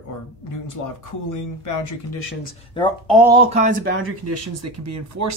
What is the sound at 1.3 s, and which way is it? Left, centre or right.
Speech, left.